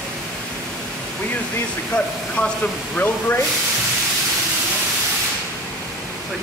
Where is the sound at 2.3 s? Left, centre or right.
Centre.